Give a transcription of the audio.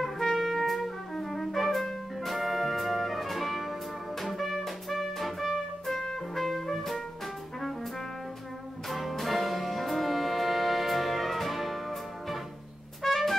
(no speech)